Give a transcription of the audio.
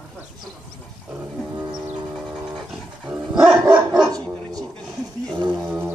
Рычит, рычит, как медведь.